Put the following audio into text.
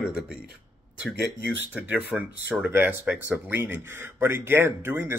The beat to get used to different sort of aspects of leaning. But again, doing this